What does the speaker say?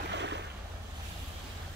(no speech)